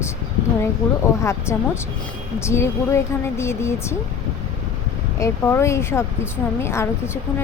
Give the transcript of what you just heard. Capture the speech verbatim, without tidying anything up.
ধনে গুঁড়ো ও হাফ চামচ জিরে গুঁড়ো এখানে দিয়ে দিয়েছি। এরপরও এই সব কিছু আমি আরও কিছুক্ষণের।